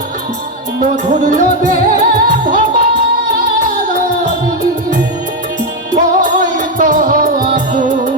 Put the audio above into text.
মধুর লোভে ভবানী হইতো।